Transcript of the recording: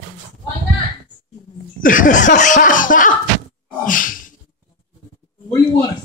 Why not? What do you want?